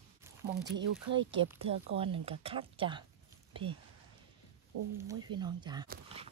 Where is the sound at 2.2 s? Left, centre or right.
Centre.